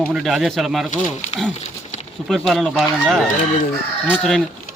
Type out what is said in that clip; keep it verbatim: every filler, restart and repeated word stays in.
రెడ్డి ఆదేశాల మేరకు సుపరిపాలనలో భాగంగా సంవత్సరం.